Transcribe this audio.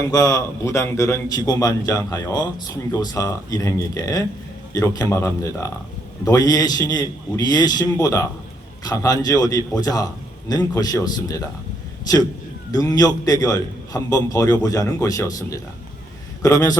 과 무당들은 기고만장하여 선교사 일행에게 이렇게 말합니다. 너희의 신이 우리의 신보다 강한지 어디 보자는 것이었습니다. 즉 능력 대결 한번 벌여보자는 것이었습니다. 그러면서